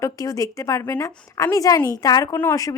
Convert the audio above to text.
কেউ দেখতে পারবে না। আমি জানি তার কোনো অসুবিধা।